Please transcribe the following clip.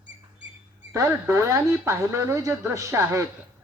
तर डोळ्यांनी पाहिलेले जे दृश्य आहेत.